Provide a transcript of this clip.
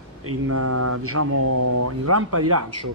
Diciamo, in rampa di lancio.